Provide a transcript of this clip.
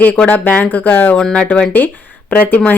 కూడా బ్యాంక్ ఉన్నటువంటి ప్రతి.